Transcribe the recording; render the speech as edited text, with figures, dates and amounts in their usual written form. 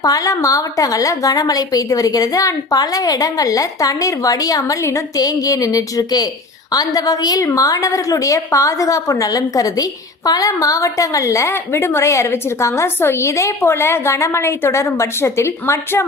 பல மாவட்டங்கள்ல கனமழை பெய்து வருகிறது. அண்ட் பல இடங்கள்ல தண்ணீர் வடியாமல் இன்னும் தேங்கியே நின்றுட்டு இருக்கு. அந்த வகையில் மாணவர்களுடைய பாதுகாப்பு நலன் கருதி பல மாவட்டங்கள்ல விடுமுறை அறிவிச்சிருக்காங்க. ஸோ இதே போல கனமழை தொடரும் பட்சத்தில் மற்ற